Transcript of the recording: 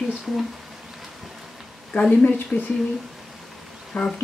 Teaspoon काली मिर्च पिसी हुई, हाफ।